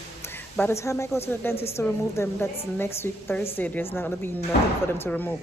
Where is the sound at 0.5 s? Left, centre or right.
Centre.